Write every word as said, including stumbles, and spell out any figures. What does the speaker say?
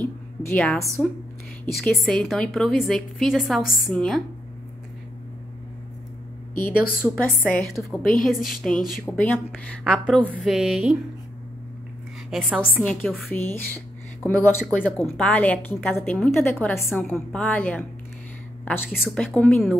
De aço. Esqueci, então improvisei, fiz essa alcinha. E deu super certo, ficou bem resistente, ficou bem... Aprovei essa alcinha que eu fiz. Como eu gosto de coisa com palha, e aqui em casa tem muita decoração com palha, acho que super combinou.